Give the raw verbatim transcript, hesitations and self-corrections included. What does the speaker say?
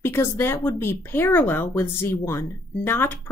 because that would be parallel with Z one, not